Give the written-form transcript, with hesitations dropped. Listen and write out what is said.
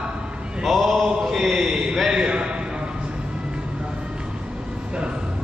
Okay, very good.